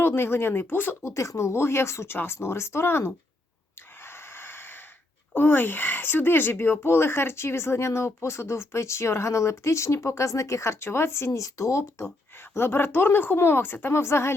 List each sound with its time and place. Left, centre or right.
0.0 s speech: left
1.1 s speech: left
4.0 s a sound: left
5.3 s speech: left
11.3 s speech: left
11.8 s speech: left